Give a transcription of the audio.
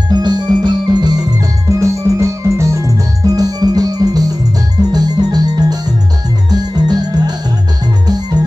(no speech)